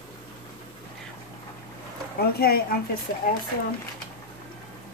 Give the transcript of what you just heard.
Okay, I'm fixing to add some.